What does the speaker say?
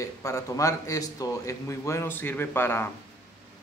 Para tomar esto es muy bueno, sirve para